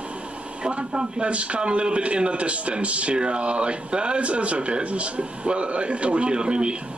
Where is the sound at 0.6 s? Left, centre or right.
Right.